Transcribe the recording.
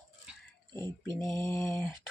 এইপিনে।